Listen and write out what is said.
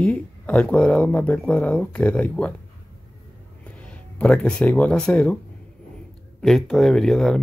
Y A al cuadrado más B al cuadrado queda igual. Para que sea igual a 0, esto debería darme